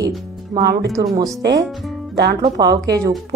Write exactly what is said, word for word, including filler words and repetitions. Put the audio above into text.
మామిడి తురుము వస్తే దాంట్లో పావు కేజీ ఉప్పు.